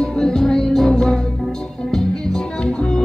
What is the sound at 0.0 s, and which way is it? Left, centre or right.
Music, centre.